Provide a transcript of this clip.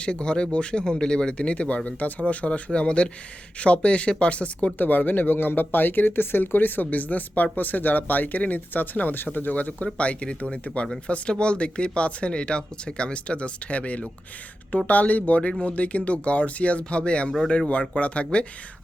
ঘরে বসে হোম ডেলিভারিতে নিতে পারবেন। তাছাড়াও সরাসরি আমাদের শপে এসে পারচেস করতে পারবেন এবং আমরা পাইকারিতে সেল করি। সো বিজনেস পারপাসে যারা পাইকারি নিতে চাচ্ছেন, আমাদের সাথে যোগাযোগ করে পাইকারিতেও নিতে পারবেন। First of all দেখতেই পাচ্ছেন, এটা হচ্ছে কামিজটা। Just have a look. Totally বডির মধ্যে কিন্তু গর্জিয়াসভাবে এমব্রয়ডারি ওয়ার্ক করা থাকবে।